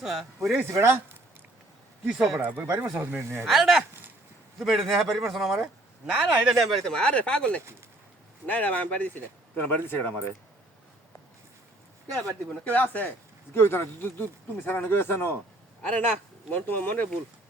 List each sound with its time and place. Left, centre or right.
0.0 s speech: centre
0.5 s speech: right
2.0 s speech: centre
2.4 s speech: right
3.4 s speech: centre
6.9 s speech: centre; by 10.3 s left
12.5 s speech: left
15.8 s speech: centre